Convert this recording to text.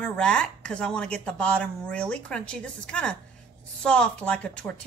A rack because I want to get the bottom really crunchy. This is kind of soft like a tortilla.